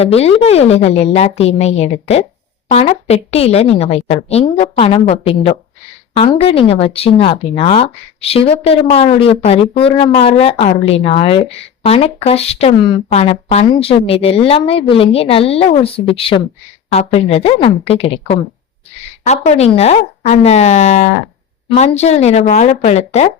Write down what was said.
வில்வ இலைகள் எல்லாத்தையுமே எடுத்து பணப்பெட்டியில நீங்க வைக்கணும். எங்க பணம் வைப்பீங்களோ அங்க நீங்க வச்சீங்க அப்படின்னா சிவபெருமானுடைய பரிபூர்ணமான அருளினால் பண கஷ்டம், பண பஞ்சம் இது எல்லாமே விளங்கி நல்ல ஒரு சுபிக்ஷம் அப்படின்றது நமக்கு கிடைக்கும். அப்போ நீங்க அந்த மஞ்சள் நிற வாழைப்பழத்தை